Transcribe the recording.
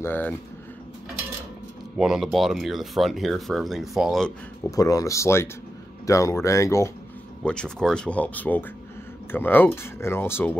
Then one on the bottom near the front here for everything to fall out. We'll put it on a slight downward angle, which of course will help smoke come out, and also